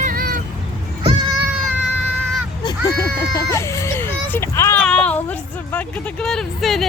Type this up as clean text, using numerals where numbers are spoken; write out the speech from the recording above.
Şimdi aa olursun bak gıdıklarım seni.